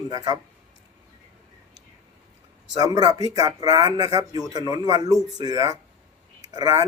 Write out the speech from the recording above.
นะครับ สำหรับพิกัดร้านนะครับ อยู่ถนนวันลูกเสือ ร้าน